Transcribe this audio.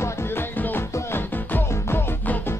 Like it ain't no thing. Bump, bump, mother.